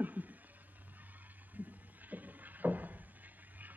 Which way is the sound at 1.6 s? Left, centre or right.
Right.